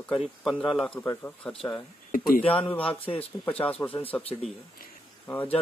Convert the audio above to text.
करीब 15 लाख रुपए का खर्चा है। उद्यान विभाग से इस पर 50% सब्सिडी है।